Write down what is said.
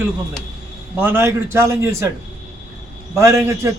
ఉంది. మా నాయకుడు ఛాలెంజ్ చేశాడు, బహిరంగ.